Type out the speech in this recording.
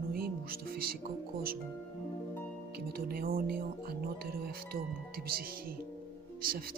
Μου στο φυσικό κόσμο και με τον αιώνιο ανώτερο εαυτό μου, την ψυχή, σε αυτή.